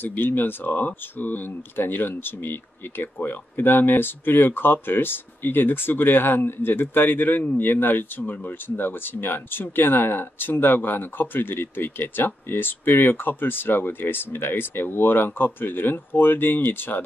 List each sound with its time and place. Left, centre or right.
0.0 s speech: left